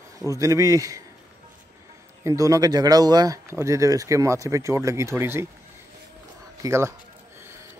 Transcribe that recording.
उस दिन भी इन दोनों का झगड़ा हुआ है और ये इसके माथे पे चोट लगी थोड़ी सी। की गल।